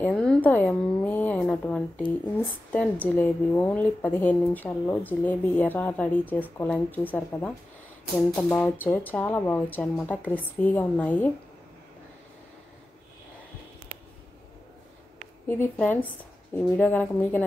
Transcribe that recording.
ఎంతో యమ్మీ అయినటువంటి instant jalebi only 15 నిమిషాల్లో జిలేబీ ఎలా రెడీ చేసుకోవాలని చూసారు కదా, ఎంత బాగా వచ్చాయో, చాలా బాగా వచ్చాయి అనమాట. క్రిస్పీగా ఉన్నాయి. ఇది ఫ్రెండ్స్, ఈ వీడియో కనుక మీకు